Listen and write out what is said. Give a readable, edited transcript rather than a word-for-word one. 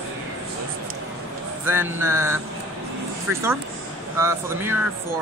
Then 3 Storm for the mirror, for